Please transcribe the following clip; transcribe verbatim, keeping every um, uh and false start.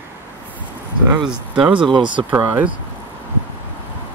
That was, that was a little surprise.